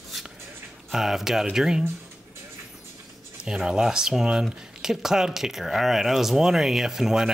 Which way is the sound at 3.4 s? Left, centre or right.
Centre.